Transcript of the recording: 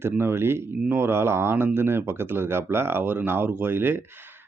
திருநெல்வேலி. இன்னொரு ஆள் ஆனந்துன்னு பக்கத்தில் இருக்காப்புல, அவர் நாகர்கோயில்.